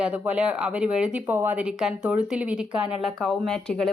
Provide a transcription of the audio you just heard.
അതുപോലെ അവർ വഴുതി പോവാതിരിക്കാൻ തൊഴുത്തിൽ വിരിക്കാനുള്ള കൗമാറ്റുകൾ.